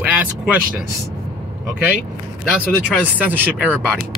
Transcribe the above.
Ask questions. Okay? That's what they try to censorship everybody.